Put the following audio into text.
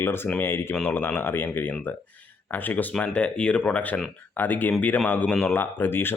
സിനിമയായിരിക്കുമെന്നുള്ളതാണ് അറിയാൻ കഴിയുന്നത്. ആഷിഖ് ഉസ്മാന്റെ ഈ ഒരു പ്രൊഡക്ഷൻ അതിഗംഭീരമാകുമെന്നുള്ള പ്രതീക്ഷ.